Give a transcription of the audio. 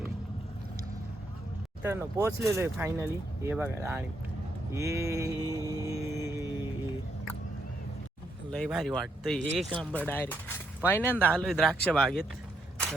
मित्रांनो, पोहोचलेलो आहे फायनली. हे बघा डाळिंब, ये लय भारी वाटतंय, एक नंबर. डायरेक्ट पहिल्यांदा आलोय द्राक्ष बागेत.